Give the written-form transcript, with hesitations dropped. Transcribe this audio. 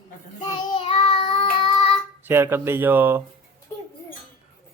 Share કરી દેજો.